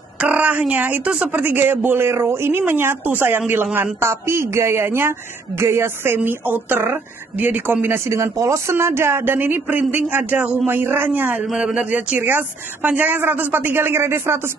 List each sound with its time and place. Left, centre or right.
0.2 s a sound: right
1.3 s a woman's voice: right
6.1 s a man's voice: right
11.5 s a man's voice: centre
12.2 s speech: right